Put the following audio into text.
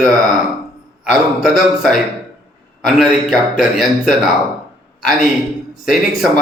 अरुण कदम साहेब, honorary captain यांचं नाव आणि सैनिक.